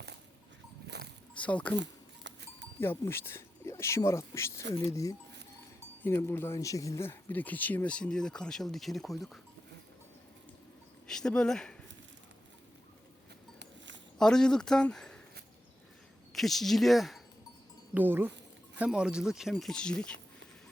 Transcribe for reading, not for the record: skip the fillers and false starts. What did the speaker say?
Salkım yapmıştı. Şimar atmıştı öyle diyeyim. Yine burada aynı şekilde. Bir de keçi yemesin diye de karaşalı dikeni koyduk. İşte böyle arıcılıktan keçiciliğe doğru hem arıcılık hem keçicilik.